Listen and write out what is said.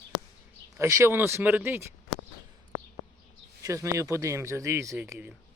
А ще воно смердить. Зараз ми його подивимося, дивіться, який він.